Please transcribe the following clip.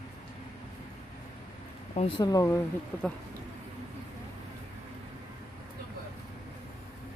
온슬로우 이쁘다.